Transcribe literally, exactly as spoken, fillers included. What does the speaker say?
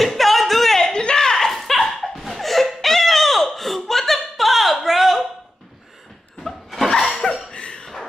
Don't do that. Do not. Ew. What the fuck, bro?